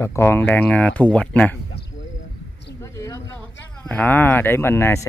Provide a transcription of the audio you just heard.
Bà con đang thu hoạch nè. Đó, để mình sẽ.